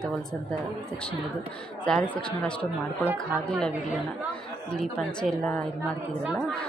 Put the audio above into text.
ಹೊಲ್ಸೋಂಥ section ಇದು. ಸ್ಯಾರಿ ಸೆಕ್ಷನಲ್ಲಿ ಅಷ್ಟೊಂದು ಮಾಡ್ಕೊಳಕ್ಕೆ ಆಗಲಿಲ್ಲ ವಿಡಿಯೋನ. ಇಲ್ಲಿ ಪಂಚೆ ಎಲ್ಲ ಇದು ಮಾಡ್ತಿದ್ರಲ್ಲ.